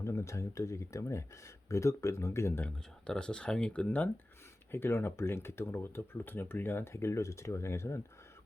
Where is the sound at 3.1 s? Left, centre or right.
Centre.